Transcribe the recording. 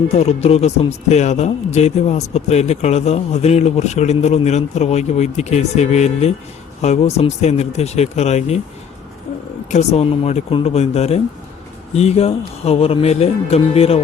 ಹೃದ್ರೋಗ ಸಂಸ್ಥೆಯಾದ ಜಯದೇವ ಆಸ್ಪತ್ರೆಯಲ್ಲಿ ಕಳೆದ 17 ವರ್ಷಗಳಿಂದಲೂ ನಿರಂತರವಾಗಿ ವೈದ್ಯಕೀಯ ಸೇವೆಯಲ್ಲಿ ಹಾಗೂ ಸಂಸ್ಥೆಯ ನಿರ್ದೇಶಕರಾಗಿ ಕೆಲಸವನ್ನು ಮಾಡಿಕೊಂಡು ಬಂದಿದ್ದಾರೆ. ಈಗ ಅವರ ಮೇಲೆ ಗಂಭೀರ.